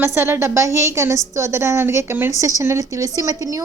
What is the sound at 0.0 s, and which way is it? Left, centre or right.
A woman's voice, right.